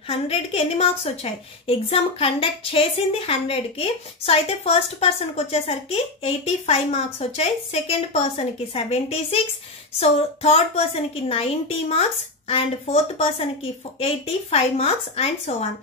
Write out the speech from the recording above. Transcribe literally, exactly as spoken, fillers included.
హండ్రెడ్కి ఎన్ని మార్క్స్ వచ్చాయి? ఎగ్జామ్ కండక్ట్ చేసింది హండ్రెడ్కి. సో అయితే ఫస్ట్ పర్సన్కి వచ్చేసరికి eighty five marks వచ్చాయి, సెకండ్ పర్సన్కి seventy six, so third పర్సన్కి ninety marks and fourth పర్సన్కి eighty five marks and so on.